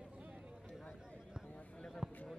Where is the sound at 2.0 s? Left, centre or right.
Centre.